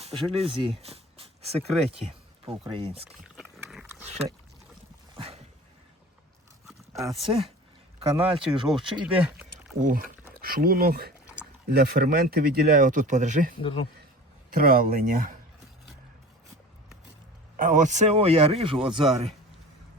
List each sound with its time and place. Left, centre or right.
0.0 s speech: centre
3.3 s pig: centre
5.1 s dog: centre
7.9 s speech: centre
9.0 s speech: centre
9.8 s speech: right
13.6 s speech: centre
14.5 s speech: right
17.6 s speech: right